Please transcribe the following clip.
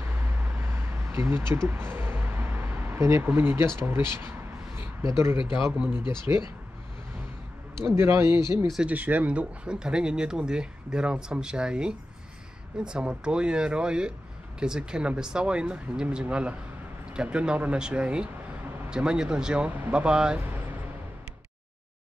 8 2 16། ཕ་ནས་སྒོར་མོ་200་འདྲ་བོ་རེད་ཤག་མེ་ཏོག་རེ་རེ་རྒྱ་གར་སྒོར་མོ་200་རེད། འདི་རང་ཡིན་ཞེས་དམིགས་བསལ་ཅིག་ཞུ་ཡ་མི་འདུག་ད་རིང་གི་བརྙན་ཐུང་འདི་འདི་རང་མཚམས་བཞག་ཡིན། ཚང་མ་སྤྲོ་ཡོད་རེ་བ་ཡོད། གལ་སྲིད་ཁྱེད་རྣམ་པའི་གསར་པ་ཡིན་ན་ཡིན་གཅིག་མིན་གཅིག་ང་ལ་རྒྱབ་སྐྱོར་གནང་རོགས་གནང་ཞུ་ཡ་ཡིན། རྗེས་མ་བརྙན་ཐུང་མཇལ་འོང་། བཱའི་བཱའི།